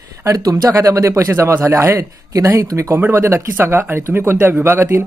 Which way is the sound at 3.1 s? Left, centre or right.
Right.